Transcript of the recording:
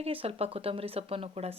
ಹಾಗೆ ಸ್ವಲ್ಪ ಕೊತ್ತಂಬರಿ ಸೊಪ್ಪನ್ನು ಕೂಡ.